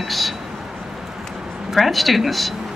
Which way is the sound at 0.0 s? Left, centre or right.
Centre.